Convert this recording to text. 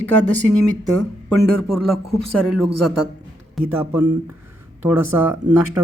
एकादशीनिमित्त पंढरपूरला खूप सारे लोक जातात. इथं आपण थोडासा नाश्ता.